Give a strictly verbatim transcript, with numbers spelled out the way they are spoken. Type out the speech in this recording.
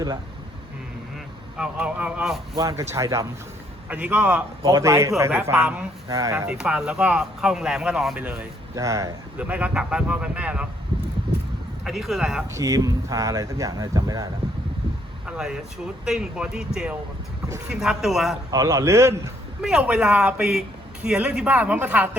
ขึ้นละ อืมเอาเอาเอาเอา ว่านกระชายดำ อันนี้ก็พกไว้เผื่อแวะปั๊ม ใช่ แปรงสีฟันแล้วก็เข้าโรงแรมก็นอนไปเลย ใช่ หรือไม่ก็กลับบ้านพ่อบ้านแม่เนาะอันนี้คืออะไรครับ ครีมทาอะไรสักอย่างนะจำไม่ได้แล้ว อะไร soothing body gel ครีมทาตัว อ๋อหล่อลื่น ไม่เอาเวลาไปเคลียร์เรื่องที่บ้านมันมาทา